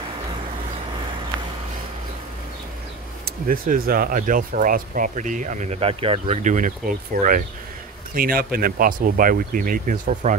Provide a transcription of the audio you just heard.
This is Adele Ferraz property. I'm in the backyard. We're doing a quote for a cleanup and then possible bi-weekly maintenance for front.